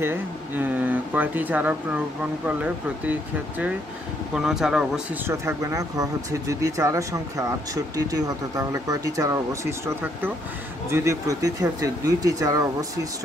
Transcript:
কয়টি চারা রোপণ করলে প্রতি ক্ষেত্রে কোনো চারা অবশিষ্ট থাকবে না? খ হচ্ছে যদি চারা সংখ্যা 68টি হতো তাহলে কয়টি চারা অবশিষ্ট থাকতো? যদি প্রতি ক্ষেত্রে 2টি চারা অবশিষ্ট।